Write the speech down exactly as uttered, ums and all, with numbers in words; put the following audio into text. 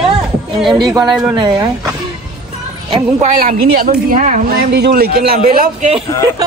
Em, em đi qua đây luôn này ấy. Em cũng quay làm kỷ niệm luôn chị ha. Hôm nay em đi du lịch em làm vlog.